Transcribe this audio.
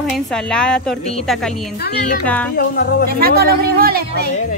Ensalada, tortillita calientita. Te saco los frijoles, pe.